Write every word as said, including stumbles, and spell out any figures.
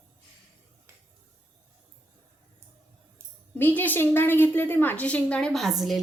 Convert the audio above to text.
मी जे शेंगदाणे घेतले ते माझे शेंगदाणे भाजलेले.